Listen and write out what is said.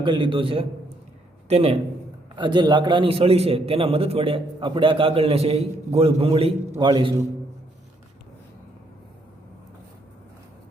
કાગળ લીધો છે, તેને આ જે લાકડાની સળી છે તેના મદદ વડે આપણે આ કાગળને છે એ ગોળ ભૂંગળી વાળીશું.